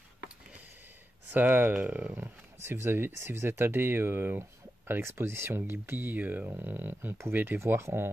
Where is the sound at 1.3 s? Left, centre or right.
Right.